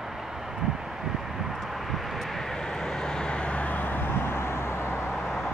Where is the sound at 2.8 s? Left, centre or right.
Centre; by 5.0 s left.